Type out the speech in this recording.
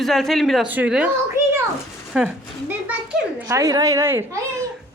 Düzeltelim biraz şöyle. Korkuyorum. Heh. Bir bakayım mı? Hayır, hayır, hayır. Hayır.